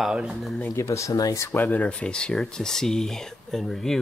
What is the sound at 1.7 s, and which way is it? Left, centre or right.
Speech, centre.